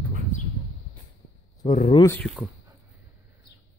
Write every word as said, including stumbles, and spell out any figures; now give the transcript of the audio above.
Sou rústico.